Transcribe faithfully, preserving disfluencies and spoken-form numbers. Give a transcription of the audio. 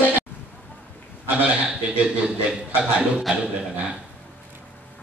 เอาไปเลยฮะยืนยืนยืนยืนเขาถ่ายรูปถ่ายรูปเลยนะฮะ